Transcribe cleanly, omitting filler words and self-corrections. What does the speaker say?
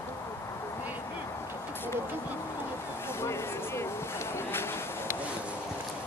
Elle est.